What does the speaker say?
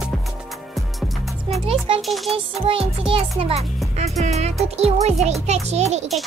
Смотри, сколько здесь всего интересного. Ага, тут и озеро, и качели, и